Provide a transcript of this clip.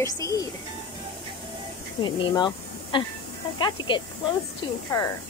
Your seed. Nemo. I got to get close to her.